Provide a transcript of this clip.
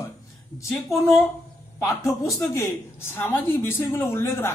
যে কোনো পাঠ্যপুস্তকে সামাজিক বিষয়গুলো উল্লেখ।